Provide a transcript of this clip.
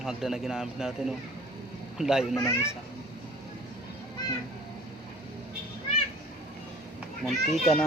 Hagdan na ginamit natin, oh. Layo na ng isa. Muntika na.